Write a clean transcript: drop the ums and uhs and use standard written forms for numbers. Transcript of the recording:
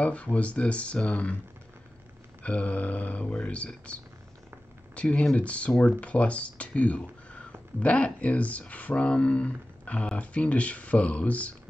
Was this, where is it? Two-handed sword +2. That is from Fiendish Foes.